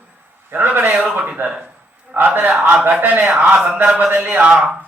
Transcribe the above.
ಎರಡು ಕಡೆಯವರು ಕೊಟ್ಟಿದ್ದಾರೆ. ಆದರೆ ಆ ಘಟನೆ ಆ ಸಂದರ್ಭದಲ್ಲಿ ಆ.